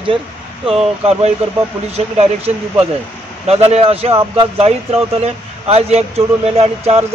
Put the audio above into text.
कारवाई करपाक पुलिशेक डायरेक्शन दिवपा जाय, नाजाल्यार अशे अपघात जायत रावतले. आयज एक चेडूं मेलें आनी 4.